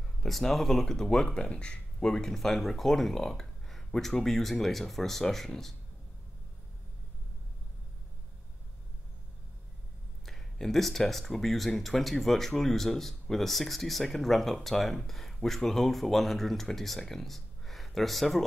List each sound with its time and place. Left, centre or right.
0.2 s speech: centre
10.2 s speech: centre